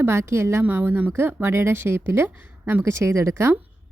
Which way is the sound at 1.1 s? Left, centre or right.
Right.